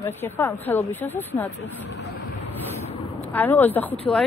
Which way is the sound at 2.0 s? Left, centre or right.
Left.